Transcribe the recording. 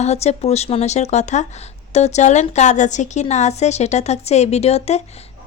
হচ্ছে পুরুষ মানুষের কথা। তো চলেন, কাজ আছে কি না আছে সেটা থাকছে এই ভিডিওতে।